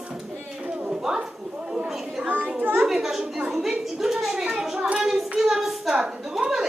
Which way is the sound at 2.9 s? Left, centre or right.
Centre.